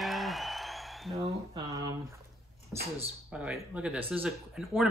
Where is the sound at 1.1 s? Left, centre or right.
Centre.